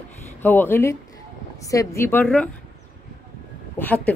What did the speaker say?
هو غلط، ساب دي بره وحط.